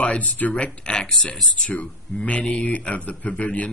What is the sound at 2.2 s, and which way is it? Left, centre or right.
Speech, left.